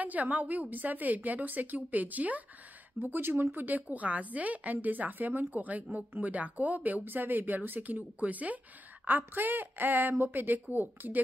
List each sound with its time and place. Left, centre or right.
0.0 s a woman's voice: right
3.0 s a woman's voice: right